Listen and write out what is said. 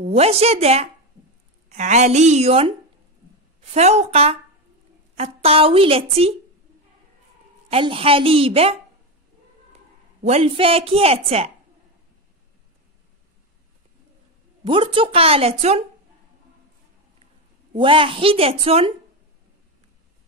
وجد علي فوق الطاولة الحليب والفاكهة. برتقالة واحدة.